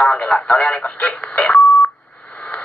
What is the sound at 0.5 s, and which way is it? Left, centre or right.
Speech, centre.